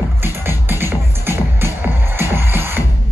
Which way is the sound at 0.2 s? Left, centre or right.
Right.